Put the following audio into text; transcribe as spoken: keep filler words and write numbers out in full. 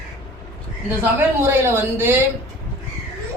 இந்த சமையல் முறையில் வந்து.